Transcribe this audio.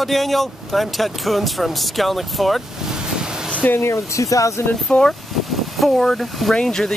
Daniel, I'm Ted Coons from Skalnek Ford. Standing here with a 2004 Ford Ranger that